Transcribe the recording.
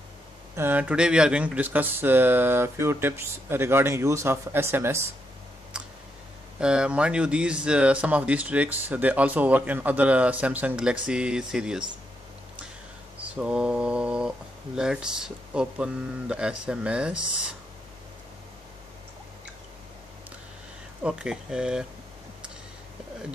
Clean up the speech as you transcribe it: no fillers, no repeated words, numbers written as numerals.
Today we are going to discuss a few tips regarding use of SMS. Mind you, these some of these tricks, they also work in other Samsung Galaxy series. So let's open the SMS. Okay.